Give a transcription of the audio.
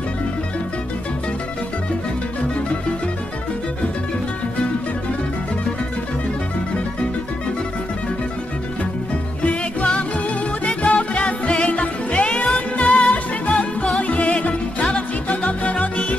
Nek vam bude dobra svega, ne od našeg, od svojega, da vam žito dobro rodi.